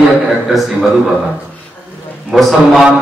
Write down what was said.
اک ایکٹر سی مدھوبالا، مسلمان۔